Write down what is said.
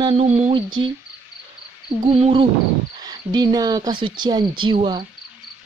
Nu muji gumuruh dina kasucian jiwa.